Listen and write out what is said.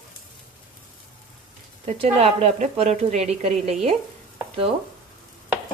તો ચલો, આપણે પરોઠું રેડી કરી લઈએ. તો.